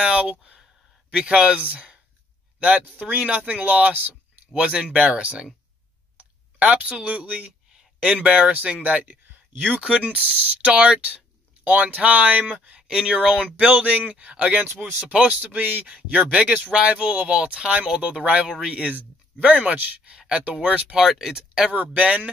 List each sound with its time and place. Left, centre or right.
0.0 s speech: right
3.0 s speech: right
4.6 s speech: centre
12.8 s speech: centre
20.1 s speech: right
20.9 s speech: centre
21.7 s speech: right